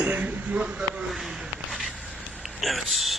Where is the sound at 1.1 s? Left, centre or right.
Centre.